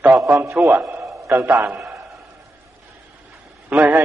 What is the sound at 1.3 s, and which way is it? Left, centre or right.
Music, right.